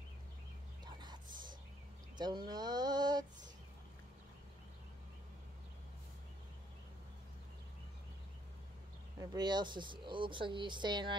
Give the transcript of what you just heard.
Donuts. Donuts. Everybody else is, looks like he's staying right.